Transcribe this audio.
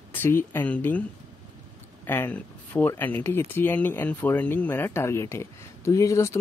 3 ending and 4 ending, ठीक है। 3 ending and 4 ending मेरा टारगेट है। तो ये जो दोस्तों।